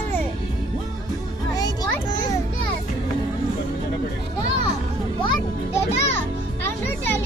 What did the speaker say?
What is this? What? Dada, I'm not telling.